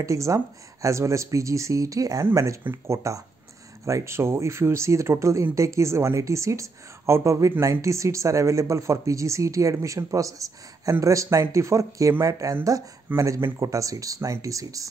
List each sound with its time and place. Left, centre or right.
0.0 s speech: right